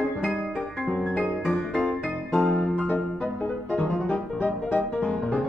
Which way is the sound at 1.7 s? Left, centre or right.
Centre.